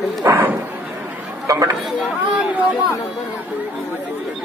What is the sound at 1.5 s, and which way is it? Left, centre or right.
Speech, right.